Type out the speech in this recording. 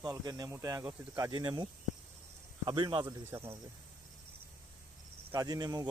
আপোনালোকে নেমু টেঙা গছ, এইটো কাজি নেমু, হাবিৰ মাজত দেখিছে আপোনালোকে কাজি নেমু।